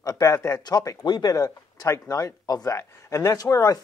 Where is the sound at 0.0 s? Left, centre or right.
Left.